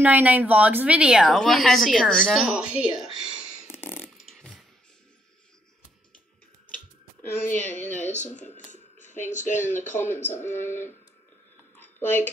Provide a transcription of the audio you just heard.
99 Vlogs video. What has occurred? Start here. And yeah, you know, there's some things going in the comments at the moment. Like,